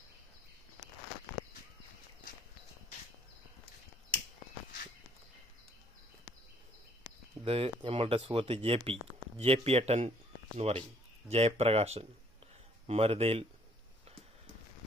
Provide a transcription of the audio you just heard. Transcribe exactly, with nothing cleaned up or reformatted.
ഇത് നമ്മളുടെ സുഹൃത്ത് J P J P ഏട്ടൻ എന്ന് പറയും, ജയപ്രകാശൻ മരുതയിൽ.